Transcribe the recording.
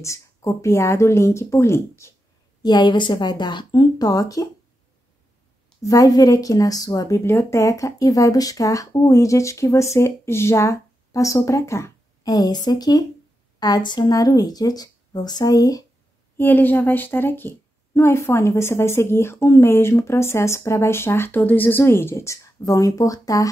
Copiado link por link. E aí você vai dar um toque, vai vir aqui na sua biblioteca e vai buscar o widget que você já passou para cá. É esse aqui, adicionar o widget, vou sair e ele já vai estar aqui. No iPhone você vai seguir o mesmo processo para baixar todos os widgets. Vão importar.